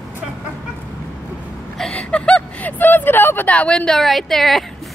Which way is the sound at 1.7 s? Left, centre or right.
Centre.